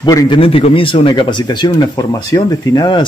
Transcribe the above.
Bueno, intendente, comienza una capacitación, una formación destinada a